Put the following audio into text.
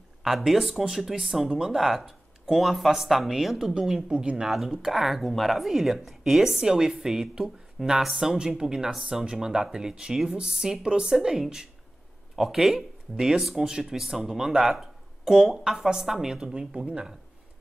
A desconstituição do mandato, com afastamento do impugnado do cargo. Maravilha! Esse é o efeito na ação de impugnação de mandato eletivo, se procedente. Ok? Desconstituição do mandato com afastamento do impugnado.